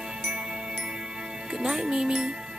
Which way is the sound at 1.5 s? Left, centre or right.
Centre.